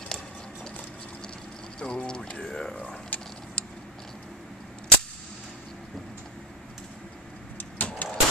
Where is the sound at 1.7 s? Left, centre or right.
Centre.